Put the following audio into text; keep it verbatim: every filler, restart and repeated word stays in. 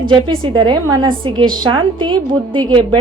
ಜಪಿಸಿದರೆ ಮನಸ್ಸಿಗೆ ಶಾಂತಿ, ಬುದ್ಧಿಗೆ.